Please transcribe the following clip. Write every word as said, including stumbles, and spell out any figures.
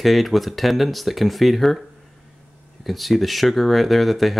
Cage with attendants that can feed her. You can see the sugar right there that they have.